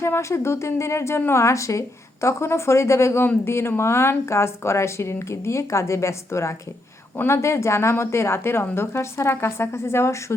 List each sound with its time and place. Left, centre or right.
0.0 s speech: left